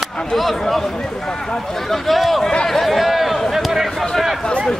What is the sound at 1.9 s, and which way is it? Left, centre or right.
Speech, centre.